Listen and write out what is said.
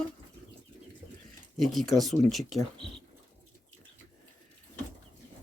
Які красунчики.